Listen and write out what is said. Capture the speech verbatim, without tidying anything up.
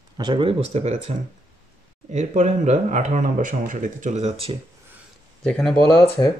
আশা করি বুঝতে পেরেছেন। এরপরে আমরা আঠারো নম্বর সমস্যাটিতে চলে যাচ্ছি, যেখানে বলা আছে।